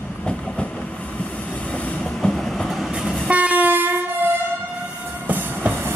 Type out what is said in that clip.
(no speech)